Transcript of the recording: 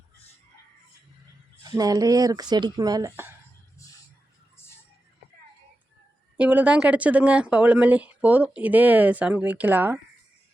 நிறைய இருக்குது செடிக்கு மேலே. இவ்வளோ தான் கிடச்சிதுங்க பவளமல்லி. போதும், இதே சாமிக்கு வைக்கலாம்.